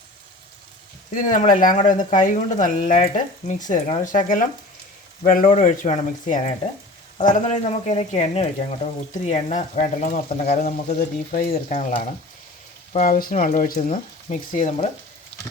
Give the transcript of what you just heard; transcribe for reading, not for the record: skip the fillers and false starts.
ഇതിന് നമ്മളെല്ലാം കൂടെ ഒന്ന് കൈ കൊണ്ട് നല്ലതായിട്ട് മിക്സ് ചെയ്തെടുക്കണം. ഒരു ശകലം വെള്ളമോട് ഒഴിച്ച് വേണം മിക്സ് ചെയ്യാനായിട്ട്. അതല്ലെന്നുണ്ടെങ്കിൽ നമുക്ക് ഇതിലേക്ക് എണ്ണ ഒഴിക്കാം കേട്ടോ. ഒത്തിരി എണ്ണ വേണ്ടല്ലോ എന്ന് ഓർത്തണ്ട, കാരണം നമുക്കിത് ഡീപ് ഫ്രൈ ചെയ്തെടുക്കാനുള്ളതാണ്. അപ്പോൾ ആവശ്യത്തിന് വെള്ളം ഒഴിച്ചൊന്ന് മിക്സ് ചെയ്ത് നമ്മൾ.